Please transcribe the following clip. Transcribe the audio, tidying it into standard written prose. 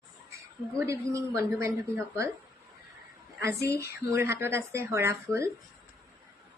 Good evening বন্ধু বান্ধৱীসকল। আজি মোৰ হাতত আছে সৰা ফুল।